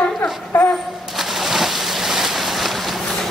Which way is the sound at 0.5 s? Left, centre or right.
Left.